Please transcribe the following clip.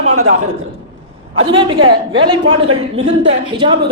இருக்கிறது. அதுவே மிக வேலைப்பாடுகள் மிகுந்த ஹிஜாபுகள்.